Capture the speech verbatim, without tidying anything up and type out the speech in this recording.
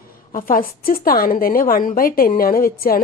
ആ ഫസ്റ്റ് സ്ഥാനം തന്നെ one by ten ആണ് വെച്ചാണ്.